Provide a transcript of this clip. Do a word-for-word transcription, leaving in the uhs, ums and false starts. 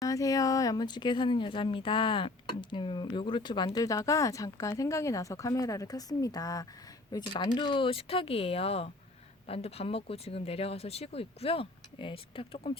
안녕하세요. 야무지게 사는 여자입니다. 음, 요구르트 만들다가 잠깐 생각이 나서 카메라를 켰습니다. 요즘 만두 식탁이에요. 만두 밥 먹고 지금 내려가서 쉬고 있고요. 예, 식탁 조금.